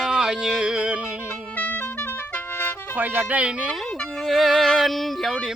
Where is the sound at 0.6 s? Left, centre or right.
Right.